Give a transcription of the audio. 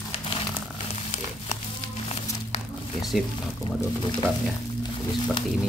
Oke, sip, 0,20 gram ya. Nah, jadi seperti ini.